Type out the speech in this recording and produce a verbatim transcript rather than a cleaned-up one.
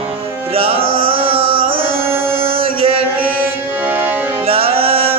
ராயணி.